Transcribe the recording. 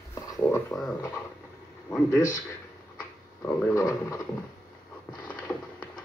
Four clowns. One disc. Only one.